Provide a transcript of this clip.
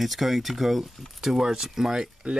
It's going to go towards my